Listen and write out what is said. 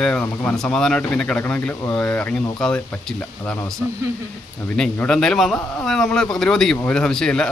നമുക്ക് മനസ്സമാധാനമായിട്ട് പിന്നെ കിടക്കണമെങ്കിൽ ഇറങ്ങി നോക്കാതെ പറ്റില്ല, അതാണ് അവസ്ഥ. പിന്നെ ഇങ്ങോട്ട് എന്തായാലും വന്നാൽ നമ്മൾ പ്രതിരോധിക്കും, ഒരു സംശയമില്ല.